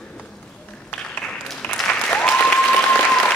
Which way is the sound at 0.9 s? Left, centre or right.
Centre.